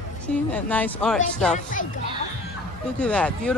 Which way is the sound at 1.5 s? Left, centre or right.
Left.